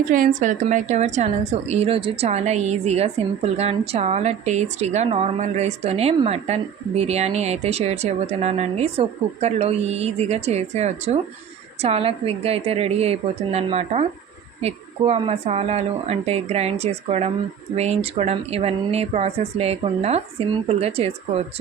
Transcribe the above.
Friends, welcome back to our channel. So ఈరోజు చాలా ఈజీగా, సింపుల్గా అండ్ చాలా టేస్టీగా నార్మల్ రైస్తోనే మటన్ బిర్యానీ అయితే షేర్ చేయబోతున్నానండి. సో కుక్కర్లో ఈజీగా చేసేయచ్చు, చాలా క్విక్గా అయితే రెడీ అయిపోతుందన్నమాట. ఎక్కువ మసాలాలు అంటే గ్రైండ్ చేసుకోవడం, వేయించుకోవడం ఇవన్నీ ప్రాసెస్ లేకుండా సింపుల్గా చేసుకోవచ్చు.